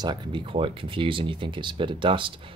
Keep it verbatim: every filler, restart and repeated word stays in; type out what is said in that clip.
That can be quite confusing. You think it's a bit of dust.